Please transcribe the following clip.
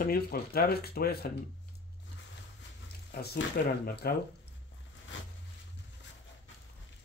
Amigos, cada vez que tú vayas al súper, al mercado,